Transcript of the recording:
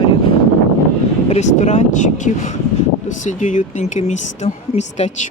Ресторанчиків, досить уютненьке місто, містечко.